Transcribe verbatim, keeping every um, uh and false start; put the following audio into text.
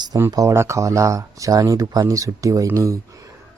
फावडा खावाला. शाळानी दुपारनी सुट्टी व्हयनी.